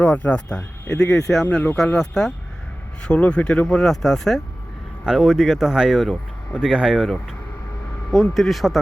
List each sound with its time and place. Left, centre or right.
0.0 s speech: centre
0.9 s speech: left
1.1 s speech: centre
5.0 s speech: centre